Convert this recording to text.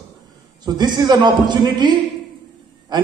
So this is an opportunity.